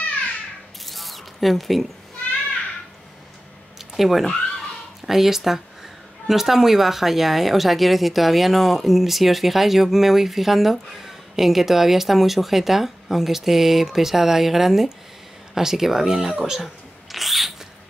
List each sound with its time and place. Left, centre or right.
0.8 s zipper: centre
3.7 s a sound: centre
5.0 s speech: centre